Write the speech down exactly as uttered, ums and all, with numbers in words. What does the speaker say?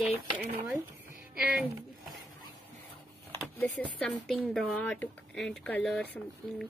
And all. And this is something draw to and color something.